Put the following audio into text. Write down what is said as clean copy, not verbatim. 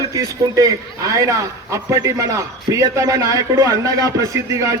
తీసుకుంటే ఆయన అప్పటి మన ప్రియతమ నాయకుడు, అన్నగా ప్రసిద్ధిగా.